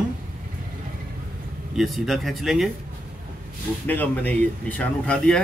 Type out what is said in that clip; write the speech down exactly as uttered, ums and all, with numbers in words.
ये सीधा खींच लेंगे। घुटने का मैंने ये निशान उठा दिया है।